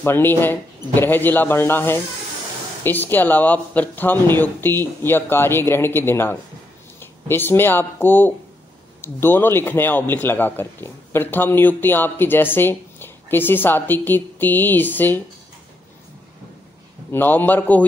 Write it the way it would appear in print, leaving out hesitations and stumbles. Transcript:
भरनी है, गृह जिला भरना है। इसके अलावा प्रथम नियुक्ति या कार्य ग्रहण के दिनांक, इसमें आपको दोनों लिखने हैं ऑब्लिक लगा करके। प्रथम नियुक्ति आपकी जैसे किसी साथी की 30 नवंबर को हुई।